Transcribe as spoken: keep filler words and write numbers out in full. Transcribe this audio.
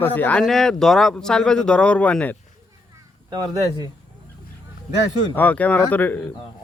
আইনে ধরা চাল বাজি ধরা করবো আইনের। ক্যামেরা দেখাইছি। দেখ শুন। হ্যাঁ, ক্যামেরা তো।